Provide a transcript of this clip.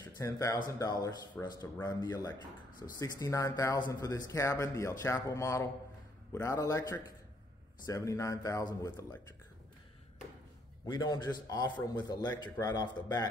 $10,000 for us to run the electric. So $69,000 for this cabin, the El Chappo model, without electric, $79,000 with electric. We don't just offer them with electric right off the bat.